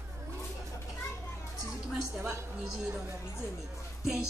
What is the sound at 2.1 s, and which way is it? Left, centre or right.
Speech, centre.